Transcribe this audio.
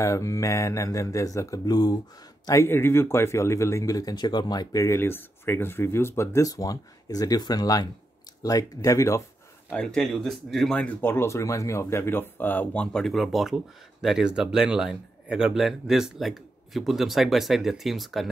Man, and then there's like a blue. I reviewed quite a few Olivia Link. You can check out my Perry Ellis fragrance reviews, but this one is a different line. Like Davidoff, I'll tell you, this bottle also reminds me of Davidoff, one particular bottle, that is the blend line, Agar blend. This, like, if you put them side by side, their themes kind